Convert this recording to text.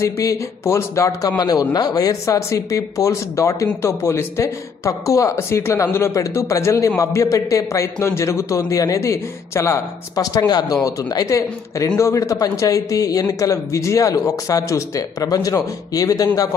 ysrcpolls.com అనే ఉన్న ysrcpolls.inతో పోలిస్తే తక్కువ సీట్లను అందులో పెడుతూ ప్రజల్ని మభ్యపెట్టే ప్రయత్నం జరుగుతోంది అనేది చాలా స్పష్టంగా అర్థమవుతుంది. అయితే రెండో విడత పంచాయతీ ఎన్నికల విజయాలు ఒకసారి చూస్తే ప్రభంజనం ఏ విధంగా